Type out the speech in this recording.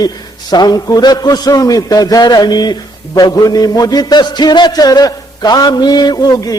सांकुर कुसुमित धरणी, बघुनी मुदित स्थिरचर कामी उगी.